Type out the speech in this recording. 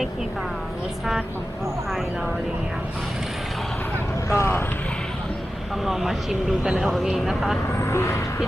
เคียงกับรสชาติของคนไทยเราอะไรเงี้ยค่ะ ก็ ต้องลองมาชิมดูกันเอาเองนะคะ ที่